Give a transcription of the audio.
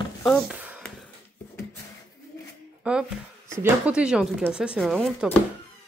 Hop. Hop. C'est bien protégé en tout cas, ça c'est vraiment top.